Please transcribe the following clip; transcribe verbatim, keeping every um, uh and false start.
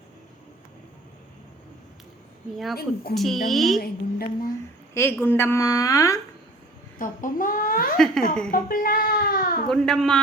மியா குட்டி. குண்டம்மா. ஏய் குண்டம்மா. தொப்பம்மா, தொப்பப்புலா. குண்டம்மா.